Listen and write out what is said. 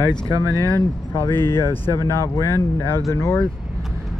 Tide's coming in, probably 7 knot wind out of the north.